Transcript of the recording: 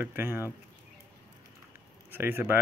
सकते हैं आप, सही से बैठ।